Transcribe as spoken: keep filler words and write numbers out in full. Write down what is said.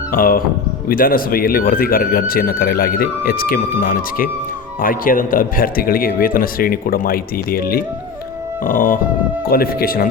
ವಿಧಾನಸಭೆಯಲ್ಲಿ ವರದಿಗಾರರಿಗೆ ಅರ್ಜಿಯನ್ನು ಕರೆಯಲಾಗಿದೆ. ಎಚ್ ಕೆ ಮತ್ತು ನಾನ್ ಎಚ್ ಕೆ. ಆಯ್ಕೆಯಾದಂಥ ಅಭ್ಯರ್ಥಿಗಳಿಗೆ ವೇತನ ಶ್ರೇಣಿ ಕೂಡ ಮಾಹಿತಿ ಇದೆ ಅಲ್ಲಿ. ಕ್ವಾಲಿಫಿಕೇಷನ್.